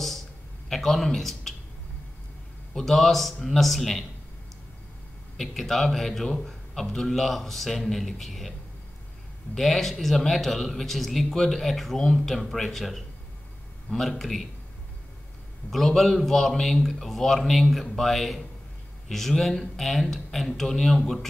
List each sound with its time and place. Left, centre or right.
0.7 s speech: centre
2.7 s a man's voice: centre
5.4 s a man's voice: centre
9.6 s a man's voice: centre
15.7 s a man's voice: centre